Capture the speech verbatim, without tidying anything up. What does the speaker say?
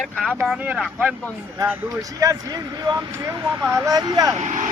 ખાવા બાવાનું એ રાખો એમ કહું. ના ડોશી યાર, સીન બી આમ કેવું આમ હાલે યાર.